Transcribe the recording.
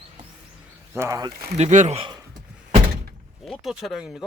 자, 리베로 오토 차량입니다.